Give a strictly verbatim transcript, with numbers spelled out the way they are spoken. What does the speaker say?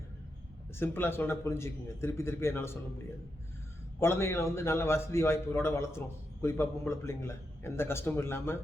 சிம்பிளாக சொன்னால் புரிஞ்சுக்குங்க, திருப்பி திருப்பி என்னால் சொல்ல முடியாது. குழந்தைங்களை வந்து நல்ல வசதி வாய்ப்புகளோடு வளர்த்துறோம். குறிப்பாக பொம்பளை பிள்ளைங்களை எந்த கஷ்டமும் இல்லாமல்.